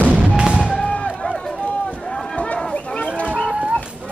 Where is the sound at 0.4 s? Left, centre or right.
Right.